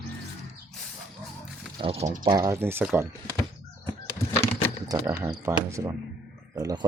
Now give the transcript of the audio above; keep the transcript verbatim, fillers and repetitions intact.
เอาของปลานี่ซะก่อน ตักอาหารปลานี่ซะก่อนแล้วเราค่อย